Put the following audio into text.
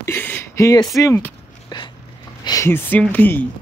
He a simp. He's simpy.